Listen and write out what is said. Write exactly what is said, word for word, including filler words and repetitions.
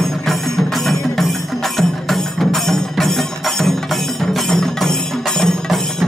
(no speech)